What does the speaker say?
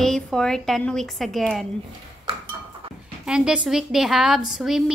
For 10 weeks again. And this week they have swimming.